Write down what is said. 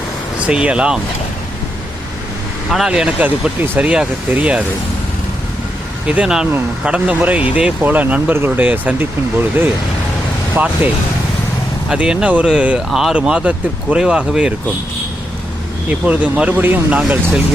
செய்யலாம். ஆனால் எனக்கு அது பற்றி சரியாக தெரியாது. இது நான் கடந்த முறை இதே போல நண்பர்களுடைய சந்திப்பின் பொழுது பார்த்தேன். அது என்ன ஒரு 6 மாதத்திற்கு குறைவாகவே இருக்கும். இப்பொழுது மறுபடியும் நாங்கள் செல்கிறோம்.